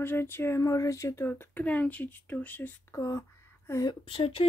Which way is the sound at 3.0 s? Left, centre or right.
Left.